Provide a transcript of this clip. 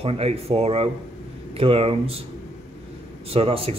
0.840 kiloohms. So that's